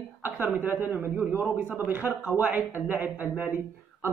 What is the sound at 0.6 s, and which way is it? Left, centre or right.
Speech, right.